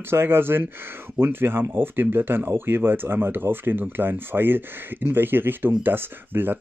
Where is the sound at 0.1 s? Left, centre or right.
Right.